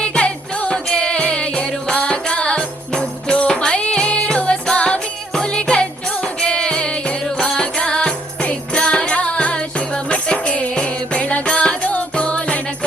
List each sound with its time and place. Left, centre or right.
0.0 s music: centre
7.3 s music: centre